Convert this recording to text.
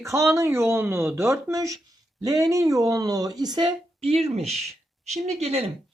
K'nın yoğunluğu 4'müş. L'nin yoğunluğu ise 1'miş. Şimdi gelelim.